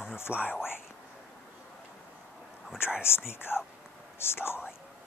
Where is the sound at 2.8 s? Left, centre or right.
Left.